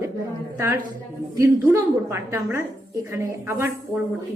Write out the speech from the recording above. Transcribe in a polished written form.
তার 2 নম্বর পার্টটা আমরা এখানে আবার পরবর্তী।